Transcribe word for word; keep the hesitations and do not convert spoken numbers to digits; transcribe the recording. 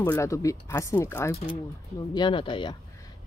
몰라도 미, 봤으니까. 아이고, 너무 미안하다, 야.